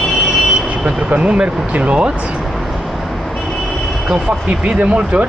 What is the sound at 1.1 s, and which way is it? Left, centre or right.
Speech, right.